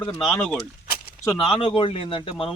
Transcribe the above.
Nano gold. So nano gold ఏంటంటే మనం